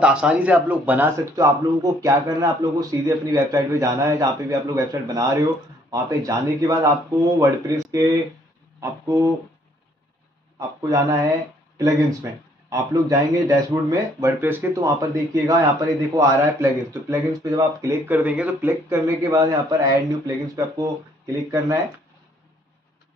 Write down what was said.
आसानी से आप लोग बना सकते हो। आप लोगों को क्या करना है, आप लोगों को सीधे अपनी वेबसाइट पे जाना है, जहाँ पे भी आप लोग वेबसाइट बना रहे हो वहाँ पे जाने के बाद आपको वर्डप्रेस के आपको जाना है प्लगइन्स में। आप लोग जाएंगे डैशबोर्ड में वर्डप्रेस के, तो वहाँ पर देखिएगा यहाँ पर ये देखो आ रहा है प्लगइन्स। तो प्लगइन्स पे जब आप क्लिक कर देंगे तो क्लिक करने के बाद यहाँ पर add new plugins पे आपको क्लिक करना है।